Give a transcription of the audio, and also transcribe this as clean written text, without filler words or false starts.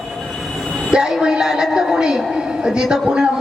त्याही महिला आल्यात का कोणी जिथं पुणे?